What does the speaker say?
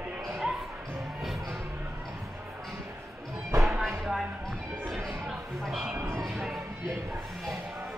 Mind you, I'm like she was trained.